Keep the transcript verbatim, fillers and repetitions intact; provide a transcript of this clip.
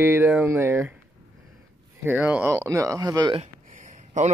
Down there. Here, I don't, I don't, no, I don't have a, I don't know.